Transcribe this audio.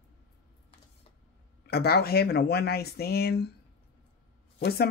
About having a one-night stand with somebody.